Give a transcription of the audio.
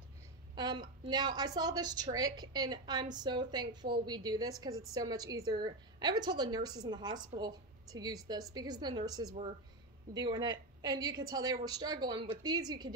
Now, I saw this trick, and I'm so thankful we do this because it's so much easier. I would tell the nurses in the hospital to use this because the nurses were doing it, and you could tell they were struggling with these. You could